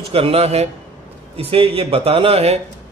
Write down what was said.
करना है, इसे ये बताना है।